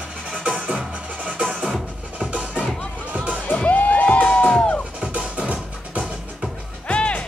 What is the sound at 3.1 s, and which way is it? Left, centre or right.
Music, right.